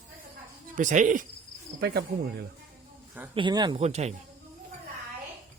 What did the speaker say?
ไปใช้ ไปกับคู่มือเลยเหรอ ไปเห็นงานบ่คนใช่นี่